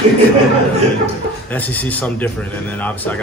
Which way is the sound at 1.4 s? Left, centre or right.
Centre.